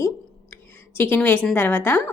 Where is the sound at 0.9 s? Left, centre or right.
Left.